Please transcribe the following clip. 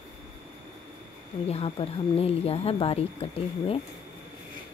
तो यहाँ पर हमने लिया है बारीक कटे हुए।